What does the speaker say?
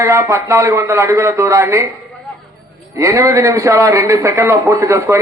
1400 అడుగుల దూరాన్ని 8 నిమిషాల 2 సెకండ్లు పూర్తి చేసుకొని.